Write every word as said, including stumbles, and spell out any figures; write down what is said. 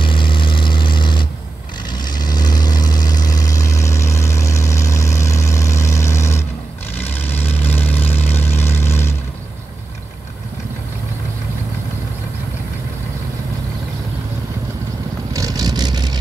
(no speech)